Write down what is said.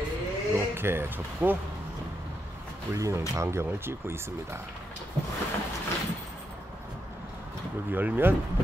이렇게 접고 올리는 광경을 찍고 있습니다. 여기 열면.